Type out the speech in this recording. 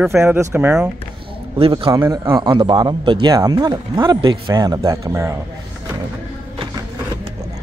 You're a fan of this Camaro, leave a comment on the bottom. But yeah, I'm not a big fan of that Camaro.